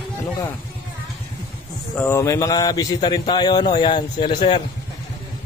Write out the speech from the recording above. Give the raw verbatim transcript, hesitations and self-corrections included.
Ano ka? So may mga bisita rin tayo, no? Ayan, si Sir.